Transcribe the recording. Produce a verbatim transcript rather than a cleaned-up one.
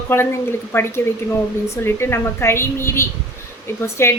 குழந்தைங்களுக்கு படிக்க வைக்கணும் அப்படின்னு சொல்லிட்டு நம்ம கை மீறி இப்போ ஸ்டேட்.